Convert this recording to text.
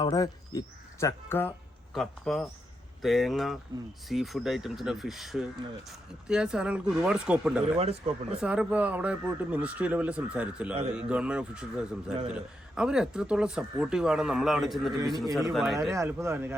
അവിടെ ഈ ചക്ക, കപ്പ, തേങ്ങ, സീ ഫുഡ് ഐറ്റംസിന്റെ ഫിഷ് ഇത്യാദി സാധനങ്ങൾക്ക് ഒരുപാട് സ്കോപ്പ് ഉണ്ട് അവിടെ. ഒരുപാട് സ്കോപ്പ് ഉണ്ട്. സാർ ഇപ്പോൾ അവിടെ പോയിട്ട് മിനിസ്ട്രി ലെവലിൽ സംസാരിച്ചല്ലോ, ഈ ഗവൺമെന്റ് ഓഫീഷ്യൽസ് സംസാരിച്ചല്ലോ, അവർ എത്രത്തോളം സപ്പോർട്ടീവ് ആണ് നമ്മൾ അവിടെ ചെന്നിട്ട് ബിസിനസ് എനിക്ക് വളരെ അത്ഭുതമാണ്.